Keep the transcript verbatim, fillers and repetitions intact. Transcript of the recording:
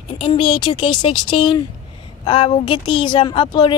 In N B A two K sixteen. I will get these um, uploaded.